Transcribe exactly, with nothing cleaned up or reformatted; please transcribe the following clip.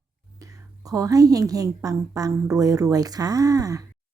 ขอให้เฮงๆ ปังๆ รวยๆ ค่ะ